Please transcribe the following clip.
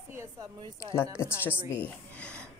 Like, it's just there.